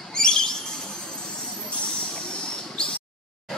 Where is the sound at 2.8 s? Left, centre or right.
Left.